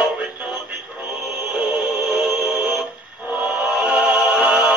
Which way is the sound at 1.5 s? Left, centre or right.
Centre.